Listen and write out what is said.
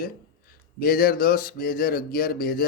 2010, 2011, 2000.